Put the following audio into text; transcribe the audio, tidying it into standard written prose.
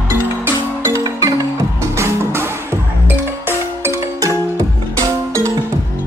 (no speech)